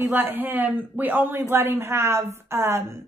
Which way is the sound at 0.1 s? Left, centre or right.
Right.